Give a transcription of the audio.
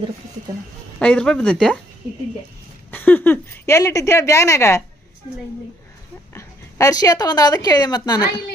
5 ರೂಪಾಯಿ ಬಿದ್ದೈತೆ. ಎಲ್ಲಿಟ್ಟಿದ್ದೆ ಬ್ಯಾಗ್ನಾಗ? ಅರ್ಶಿಯ ತಗೊಂಡ, ಅದಕ್ಕೆ ಕೇಳಿದೆ ಮತ್ತು ನಾನು.